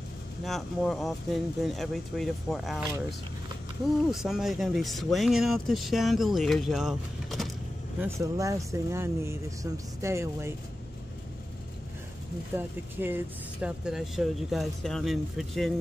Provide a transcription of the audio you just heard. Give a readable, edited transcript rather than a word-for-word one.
Not more often than every 3 to 4 hours. Ooh, somebody's gonna be swinging off the chandeliers, y'all. That's the last thing I need is some stay awake. We've got the kids stuff that I showed you guys down in Virginia.